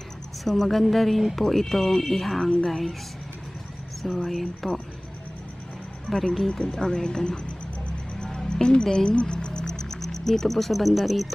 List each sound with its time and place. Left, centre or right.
0.5 s a woman's voice: centre
4.0 s a woman's voice: centre
6.0 s speech: centre
8.5 s speech: left; by 11.3 s centre